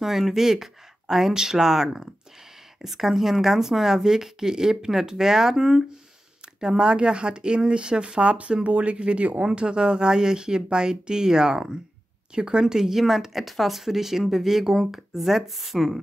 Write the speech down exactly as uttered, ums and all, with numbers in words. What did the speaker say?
Neuen Weg einschlagen. Es kann hier ein ganz neuer Weg geebnet werden. Der Magier hat ähnliche Farbsymbolik wie die untere Reihe hier bei dir. Hier könnte jemand etwas für dich in Bewegung setzen.